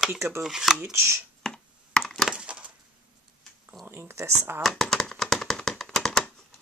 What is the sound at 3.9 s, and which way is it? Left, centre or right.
Speech, right.